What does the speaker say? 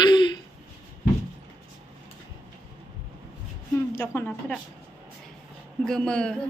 दख'नाफोरा Gomo.